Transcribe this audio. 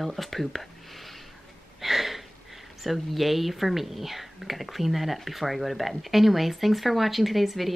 Of poop. So yay for me. I've got to clean that up before I go to bed. Anyways, thanks for watching today's video.